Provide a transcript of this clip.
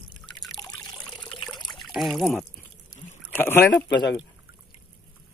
Mat. Gak boleh blas aku.